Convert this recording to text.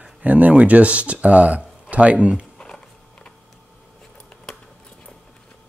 And then we just tighten.